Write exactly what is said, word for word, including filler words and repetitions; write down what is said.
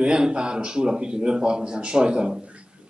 Párosul a kitűnő parmezán sajttal.